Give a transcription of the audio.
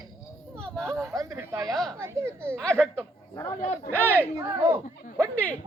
வந்து விட்டாயா? ஆகட்டும். டேய், கொண்டி.